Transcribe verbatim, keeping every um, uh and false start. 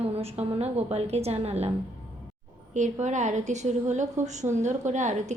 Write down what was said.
মনস্কামনা গোপালকে জানালাম। এরপর আরতি শুরু হলো। খুব সুন্দর করে আরতি।